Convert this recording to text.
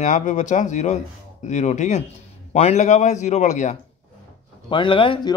यहाँ पे बचा 0 0, ठीक है। पॉइंट लगा हुआ है, 0 बढ़ गया, पॉइंट लगा है, 0।